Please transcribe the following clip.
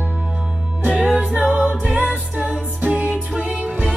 There's no distance between me.